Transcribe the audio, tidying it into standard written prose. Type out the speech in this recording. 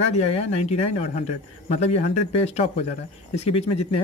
दिया गया है 99 और 100, मतलब ये 100 पे स्टॉप हो जा रहा है, इसके बीच में जितने हैं।